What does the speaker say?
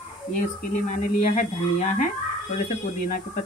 ये उसके लिए मैंने लिया है धनिया है, थोड़े से पुदीना के पत्ते।